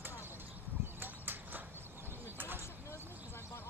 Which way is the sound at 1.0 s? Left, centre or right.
Right.